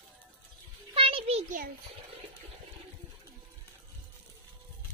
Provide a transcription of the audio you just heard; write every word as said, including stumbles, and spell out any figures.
ପାଣି ପିଇକି ଆଉଛି।